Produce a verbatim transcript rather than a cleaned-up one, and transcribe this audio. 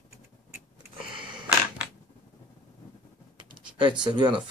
És egyszerűen a